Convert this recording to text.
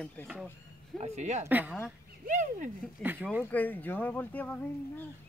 Empezó. A chillar. Ajá. Y yo volteaba a ver y nada.